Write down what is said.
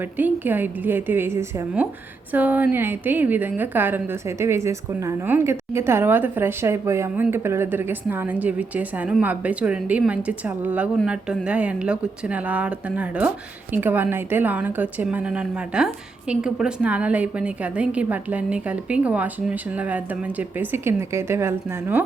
ఇంకా ఇడ్లీ అయితే వేసేసాము. సో నేనైతే ఈ విధంగా కారం దోశ అయితే వేసేసుకున్నాను. ఇంకా తర్వాత ఫ్రెష్ అయిపోయాము. ఇంకా పిల్లలిద్దరికి స్నానం చేపించేసాను. మా అబ్బాయి చూడండి మంచి చల్లగా ఉన్నట్టుంది, ఆ ఎండలో కూర్చుని ఎలా ఆడుతున్నాడు. ఇంకా వన్ అయితే లోనకి వచ్చేయమన్నాను అనమాట. ఇంక ఇప్పుడు స్నానాలు అయిపోయినాయి కదా, ఇంక ఈ బట్టలన్నీ కలిపి ఇంకా వాషింగ్ మిషన్లో వేద్దామని చెప్పేసి కిందకైతే వెళ్తున్నాను.